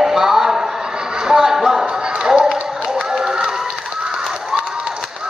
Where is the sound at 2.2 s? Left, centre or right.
Right.